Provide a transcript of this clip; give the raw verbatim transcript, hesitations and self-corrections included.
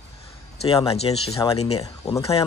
这样板间石墙外立面，我们看一下。